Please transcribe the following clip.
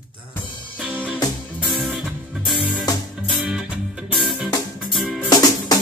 (no speech)